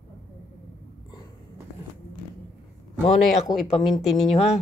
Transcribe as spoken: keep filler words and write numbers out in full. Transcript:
Mao na akong ipamintin ninyo ha.